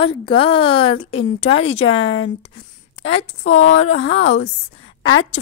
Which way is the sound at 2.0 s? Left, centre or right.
Left.